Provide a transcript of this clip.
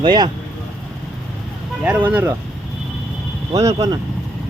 ಭಯ್ಯ, ಯಾರು owner? Owner ಕೋನ?